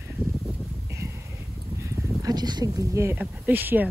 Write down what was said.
I just think this year.